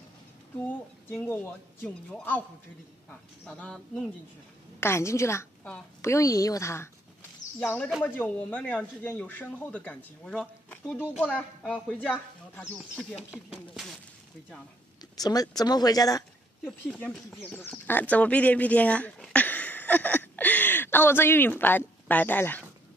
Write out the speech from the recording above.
猪经过我九牛二虎之力啊，把它弄进去了，赶进去了啊，不用引诱它。养了这么久，我们俩之间有深厚的感情。我说猪猪过来啊，回家，然后它就屁颠屁颠的就回家了。怎么回家的？就屁颠屁颠的。啊，怎么屁颠屁颠啊？那我这玉米白白带了。